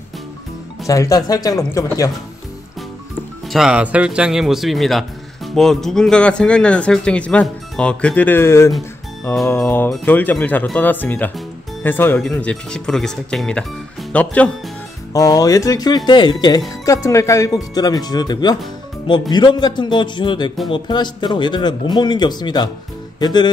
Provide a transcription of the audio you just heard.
자, 일단 사육장으로 옮겨볼게요. 자, 사육장의 모습입니다. 뭐 누군가가 생각나는 사육장이지만 그들은 겨울잠을 자러 떠났습니다. 그래서 여기는 이제 빅시프로기 사육장입니다. 넓죠? 얘들 키울 때 이렇게 흙 같은 걸 깔고 귀뚜라미를 주셔도 되고요. 뭐 mealworm 같은 거 주셔도 되고, 뭐 편하신 대로. 얘들은 못 먹는 게 없습니다. 얘들은.